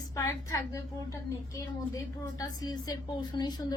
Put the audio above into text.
Spark থাকবে পুরোটা নেকের মধ্যে, পুরোটা স্লিভস এর পোর্শনে সুন্দর।